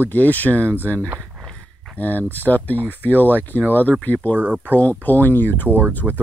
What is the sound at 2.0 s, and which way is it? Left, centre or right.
Speech, left.